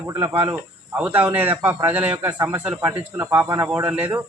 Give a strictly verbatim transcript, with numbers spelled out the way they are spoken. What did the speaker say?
బుట్టల పాలు అవుతా ఉన్నాయి తప్ప ప్రజల యొక్క సమస్యలు పట్టించుకున్న పాపాన పోవడం లేదు.